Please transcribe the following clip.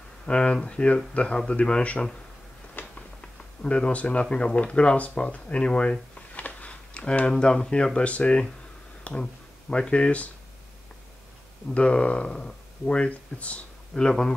And here they have the dimension. They don't say nothing about grams, but anyway. And down here they say, in my case, the weight it's 11.